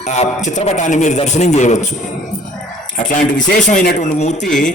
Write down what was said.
ఆ చిత్రపటాన్ని మీరు దర్శనం చేయవచ్చు. అట్లాంటి విశేషమైనటువంటి మూర్తి.